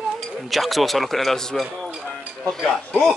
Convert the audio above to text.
And Jack's also looking at those as well.